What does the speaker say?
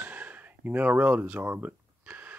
You know how relatives are, but.